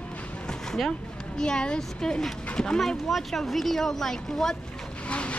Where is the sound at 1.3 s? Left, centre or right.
Centre.